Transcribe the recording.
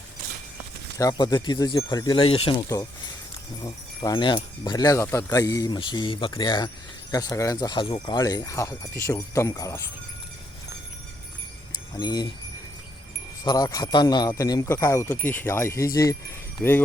ह्या पद्धतीचं जे फर्टिलायझेशन होतं, प्राण्या भरल्या जातात, गाई, म्हशी, बकऱ्या, या सगळ्यांचा हा जो काळ आहे हा अतिशय उत्तम काळ असतो. आणि सरा खाताना आता नेमकं काय होतं की ही जे वेगवेगळ्या.